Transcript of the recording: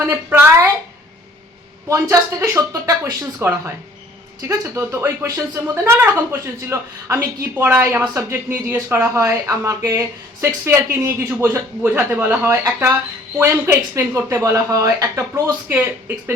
মানে প্রায় 50 থেকে 70টা কোয়েশ্চেন্স করা হয়, ঠিক আছে? তো তো ওই কোয়েশ্চেন্সের মধ্যে নানা রকম কোয়েশ্চেন ছিল। আমি কি পড়াই, আমার সাবজেক্ট নিয়ে জিজ্ঞেস করা হয়, আমাকে শেক্সপিয়ারকে নিয়ে কিছু বোঝাতে বলা হয়, একটা পোয়েমকে এক্সপ্লেন করতে বলা হয়, একটা প্রোজকে এক্সপ্লেন।